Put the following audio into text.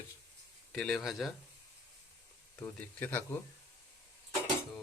তেলে ভাজা। তো দেখতে থাকো। তো।